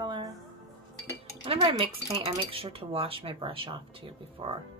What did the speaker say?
Color. Whenever I mix paint, I make sure to wash my brush off too before.